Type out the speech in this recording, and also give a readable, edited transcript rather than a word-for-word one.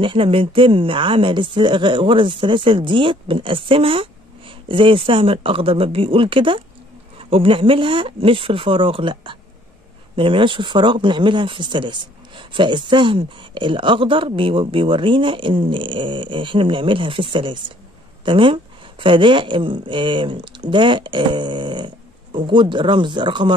إحنا بنتم عمل غرز السلاسل ديت بنقسمها زي السهم الأخضر ما بيقول كده، وبنعملها مش في الفراغ، لا ما بنعملهاش في الفراغ، بنعملها في السلاسل. فالسهم الأخضر بيورينا ان إحنا بنعملها في السلاسل، تمام. فده ده وجود الرمز رقم.